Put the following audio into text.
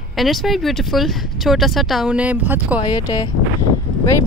And it's very beautiful. छोटा सा town है, बहुत क्वाइट है, वेरी।